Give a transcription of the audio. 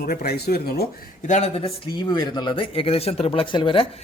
Price വരുന്നുള്ളൂ. ഇതാണ് ഇതിന്റെ സ്ലീവ് വരുന്നുള്ളത്. ഏകദേശം XXXL വരെ.